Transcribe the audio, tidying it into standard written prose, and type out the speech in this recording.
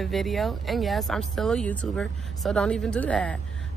Video, and yes, I'm still a YouTuber, so don't even do that.